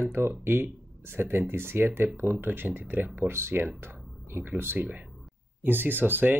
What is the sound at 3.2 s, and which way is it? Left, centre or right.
Speech, right.